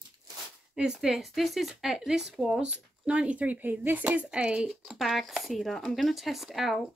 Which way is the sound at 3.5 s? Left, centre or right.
Right.